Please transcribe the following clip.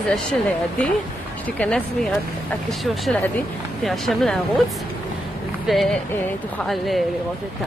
זה שלידי, שתיכנס מהקישור שלידי, תירשם לערוץ ותוכל לראות את.